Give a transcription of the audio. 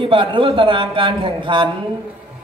บัตรหรือว่าตารางการแข่งขัน